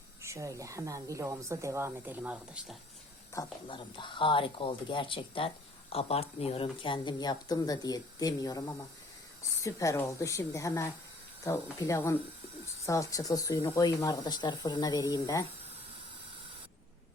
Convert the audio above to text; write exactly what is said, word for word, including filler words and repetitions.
Şöyle hemen vlogumuza devam edelim arkadaşlar. Tatlılarım da harika oldu gerçekten. Abartmıyorum, kendim yaptım da diye demiyorum ama süper oldu. Şimdi hemen pilavın salçalı suyunu koyayım arkadaşlar, fırına vereyim ben.